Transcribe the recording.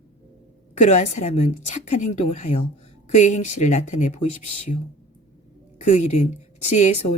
그러한 사람은 착한 행동을 하여 그의 행실을 나타내 보이십시오. 그 일은 지혜에서 온